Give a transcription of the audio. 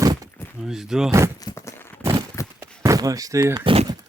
Ось до. Бачите як.